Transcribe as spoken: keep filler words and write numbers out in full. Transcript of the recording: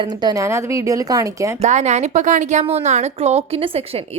കേട്ടോ. ഞാനത് വീഡിയോയിൽ കാണിക്കാം. ദാ ഞാനിപ്പോൾ കാണിക്കാൻ പോകുന്നതാണ് ക്ലോക്കിന്റെ സെക്ഷൻ.